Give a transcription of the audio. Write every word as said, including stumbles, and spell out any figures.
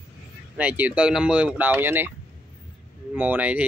Này triệu tư năm mươi một đầu nha anh em. Mùa này thì.